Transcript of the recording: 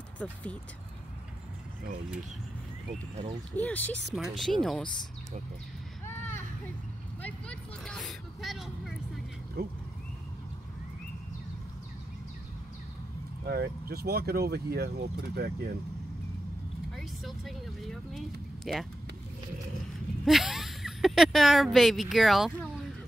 The feet. Oh, you just hold the pedals? Yeah, she's smart. She knows. Okay. Ah, my foot slipped off the pedal for a second. Oh. All right, just walk it over here and we'll put it back in. Are you still taking a video of me? Yeah. Our baby girl.